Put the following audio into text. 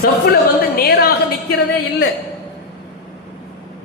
சஃப்ல வந்து நேராக நிக்கிறதே இல்லை.